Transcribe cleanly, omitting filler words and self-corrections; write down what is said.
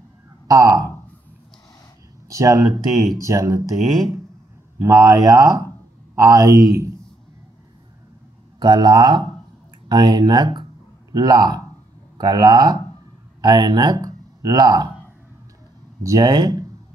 आ। चलते चलते माया आई। कला ऐनक ला, कला ऐनक ला। जय।